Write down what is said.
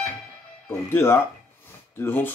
But we'll do that, do the whole